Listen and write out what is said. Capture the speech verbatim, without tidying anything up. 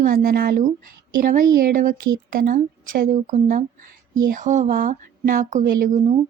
వందనాలు. ఇరవై ఏడవ కీర్తన చదువుకుందాం. యెహోవా నాకు వెలుగును.